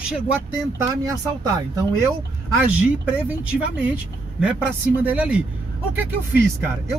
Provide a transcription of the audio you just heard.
Chegou a tentar me assaltar. Então eu agi preventivamente, né, pra cima dele ali. O que é que eu fiz, cara? Eu